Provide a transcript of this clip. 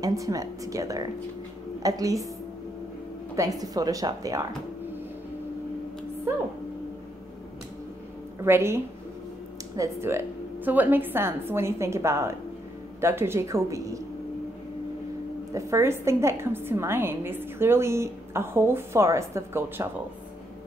Intimate together. At least thanks to Photoshop they are. So, ready? Let's do it. So what makes sense when you think about Dr. Jacoby? The first thing that comes to mind is clearly a whole forest of gold shovels.